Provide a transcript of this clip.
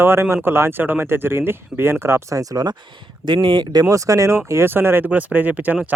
వారం మనకు లాంచ్ చేయడం అయితే జరిగింది BN crop సైన్స్లోన. దీన్ని డెమోస్గా నేను ఏసు అనే రైతు కూడా స్ప్రే చేయించాను.